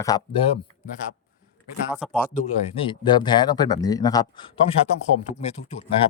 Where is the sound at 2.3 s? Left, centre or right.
Left.